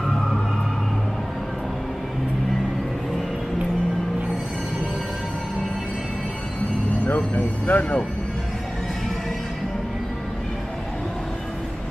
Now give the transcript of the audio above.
Nope, ain't nothing open.